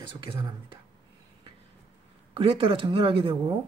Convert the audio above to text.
계속 계산합니다. 그에 따라 정렬하게 되고.